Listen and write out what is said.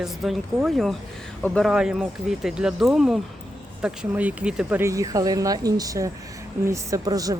З донькою обираємо квіти для дому, так що мої квіти переїхали на інше місце проживання.